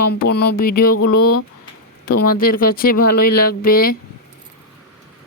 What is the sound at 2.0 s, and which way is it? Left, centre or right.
Speech, left.